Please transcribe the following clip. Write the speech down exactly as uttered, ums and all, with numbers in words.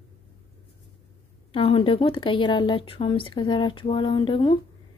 አሁን ደግሞ ትቀይራላችሁ። አምስት ከሰራችሁ በኋላ አሁን ደግሞ።